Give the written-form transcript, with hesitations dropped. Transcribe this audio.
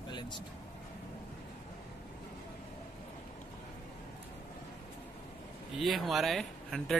Balanced. ये हमारा है 100।